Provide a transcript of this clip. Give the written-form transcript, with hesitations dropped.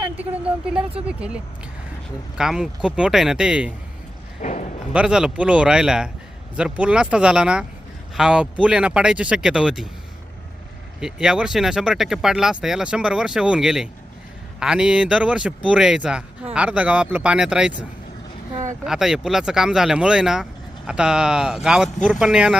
आणि तिकडून दोन पिलरच उभे केले. काम खूप मोठं आहे ना ते. बरं झालं पूल हो राहिला. जर पूल नसता झाला ना, हा पूल आहे ना पडायची शक्यता होती. या वर्षी ना 100% पडला असता. याला 100 वर्ष होऊन गेले आणि दरवर्षी पूर यायचा, अर्धा गाव आपलं पाण्यात राहायचं. हा का? आता हे पुलाचं काम झाल्यामुळे ना आता गावात पूर पण नाही येणार.